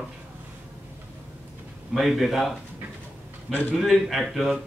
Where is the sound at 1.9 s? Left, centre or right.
Centre.